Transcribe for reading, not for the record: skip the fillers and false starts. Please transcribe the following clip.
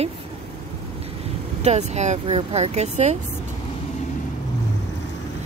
Does have rear park assist.